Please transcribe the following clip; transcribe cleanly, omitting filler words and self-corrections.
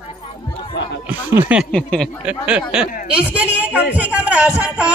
इसके लिए कम से कम राशन कार्ड।